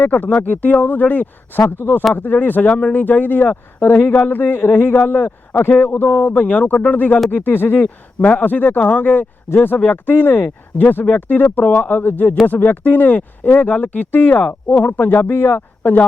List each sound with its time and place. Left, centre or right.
0.0 s a man's voice: left
8.2 s a man's voice: left
14.4 s speech: left
14.8 s a man's voice: left
15.3 s a man's voice: left
15.8 s speech: left